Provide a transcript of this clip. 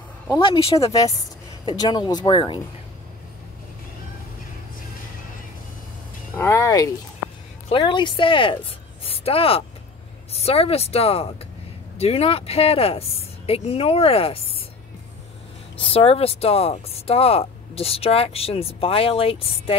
Well, let me show the vest that General was wearing. Alrighty. Clearly says, stop, service dog, do not pet us, ignore us. Service dog, stop, distractions violate state.